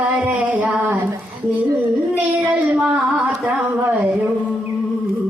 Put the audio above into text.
കരയാൻ നിന്നിഴൽ മാത്രം വരും.